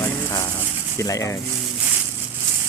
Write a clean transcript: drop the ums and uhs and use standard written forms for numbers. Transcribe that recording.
สวัสดีครับกินอะไรเอ่ย